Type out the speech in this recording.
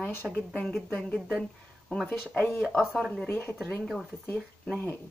منعشه جدا جدا جدا، ومفيش اي اثر لريحه الرنجه والفسيخ نهائي.